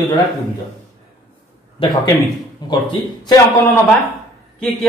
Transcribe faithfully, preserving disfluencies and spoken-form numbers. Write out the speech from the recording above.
ଯୋଡ଼ା ତ୍ରିଭୁଜ। ଦେଖ କେମିତି ମୁଁ କରୁଛି। ସେ ଅଙ୍କନ ନବା। କିଏ କିଏ?